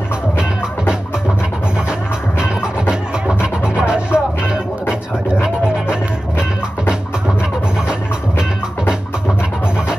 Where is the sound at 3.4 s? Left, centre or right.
Centre.